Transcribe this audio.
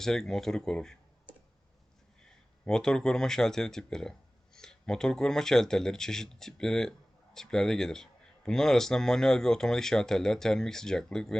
Keserek motoru korur. Motor koruma şalteri tipleri. Motor koruma şalterleri çeşitli tiplerde gelir. Bunlar arasında manuel ve otomatik şalterler, termik sıcaklık ve